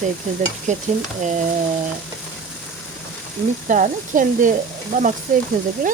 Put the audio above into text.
Zevkinizde tüketim miktarını kendi damak zevkinize göre.